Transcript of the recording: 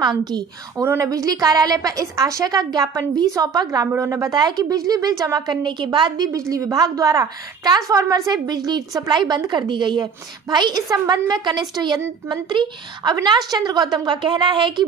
मांग की। उन्होंने बिजली कार्यालय पर इस आशय का ज्ञापन भी सौंपा। ग्रामीणों ने बताया कि बिजली बिल जमा करने के बाद भी बिजली विभाग द्वारा ट्रांसफार्मर से बिजली सप्लाई बंद कर दी गई है। भाई, इस संबंध में कनिष्ठ मंत्री अविनाश चंद्र गौतम का कहना है कि।